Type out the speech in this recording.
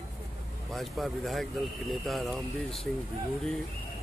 भाजपा विधायक दल के नेता रामवीर सिंह बिधूड़ी,